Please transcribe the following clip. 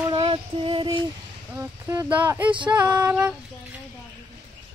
तेरी आँख दा इशारा।